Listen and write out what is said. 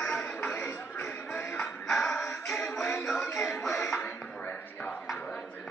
Can't wait, no, I can't wait.